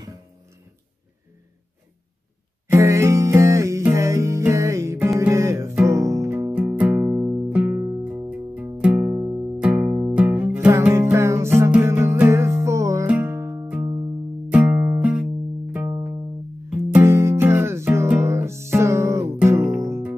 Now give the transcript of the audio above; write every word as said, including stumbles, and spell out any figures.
Hey, hey, hey, hey, beautiful. Finally found something to live for. Because you're so cool.